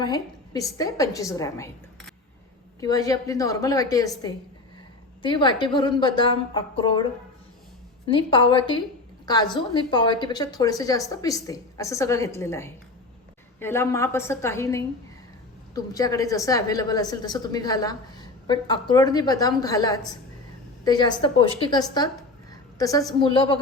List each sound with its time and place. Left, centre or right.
0.0 s a woman's voice: centre
5.2 s a woman's voice: centre
8.0 s a woman's voice: centre